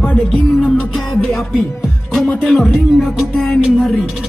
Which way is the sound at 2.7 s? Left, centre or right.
Centre.